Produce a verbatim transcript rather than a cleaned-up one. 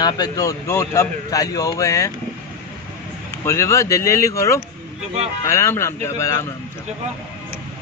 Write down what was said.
यहाँ पे दो दो टब चालू हो गए हैं। और जल्दी जल्दी करो, आराम आराम से, आराम आराम से।